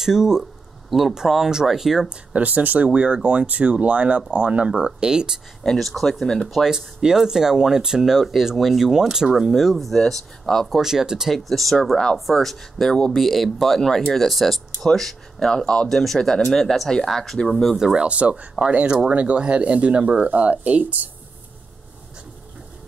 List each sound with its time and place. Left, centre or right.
0.0 s speech: centre
0.4 s a sound: centre
1.3 s speech: centre
2.3 s speech: right; by 5.4 s centre
5.6 s speech: centre
6.5 s speech: centre
9.7 s speech: centre
10.7 s speech: centre
11.3 s speech: centre
17.9 s speech: right